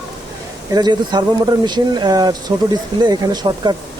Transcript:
এটা যেহেতু servo motor machine, ছোটো ডিসপ্লে, এখানে শর্টকাট।